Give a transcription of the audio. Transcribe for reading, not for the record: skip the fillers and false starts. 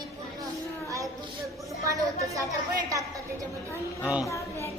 पूर्ण दूध पूर्ण पाणी होतं, साखर पण टाकतात त्याच्यामध्ये. हां.